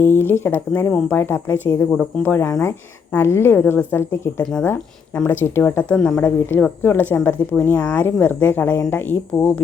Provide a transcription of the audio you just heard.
Daily കിടക്കുന്നതിന് മുമ്പായിട്ട് apply ചെയ്ത് കൊടുക്കുമ്പോഴാണ് നല്ലൊരു റിസൾട്ട് കിട്ടുന്നത്. നമ്മുടെ ചുറ്റുവട്ടത്തും നമ്മുടെ വീട്ടിലുമൊക്കെയുള്ള ചെമ്പരത്തി പൂ ഇനി ആരും വെറുതെ കളയേണ്ട. ഈ പൂ.